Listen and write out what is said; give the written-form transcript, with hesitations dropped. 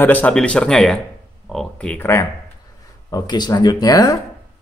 Ada stabilizernya ya. Oke, keren. Oke, selanjutnya.